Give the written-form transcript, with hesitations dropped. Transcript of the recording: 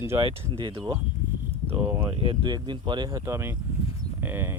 Benzoate দিয়ে দেবো। তো এর দু একদিন পরে হয়তো আমি।